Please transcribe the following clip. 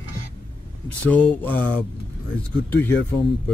So it's good to hear from